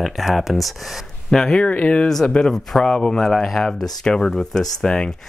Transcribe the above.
It happens. Now here is a bit of a problem that I have discovered with this thing.